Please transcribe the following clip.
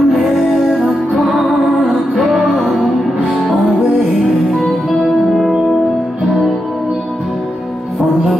Never gonna go away from the.